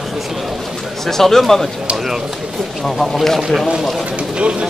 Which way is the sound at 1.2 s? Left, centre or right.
Centre.